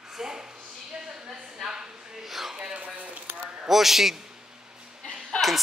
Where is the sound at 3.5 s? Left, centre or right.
Centre.